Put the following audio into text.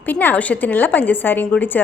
പിന്നെ ആവശ്യത്തിനുള്ള പഞ്ചസാരയും കൂടി.